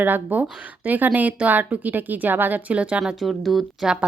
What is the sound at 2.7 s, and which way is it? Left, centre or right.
Speech, right.